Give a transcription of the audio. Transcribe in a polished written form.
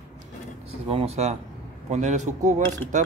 Entonces vamos a ponerle su cuba, su tapa.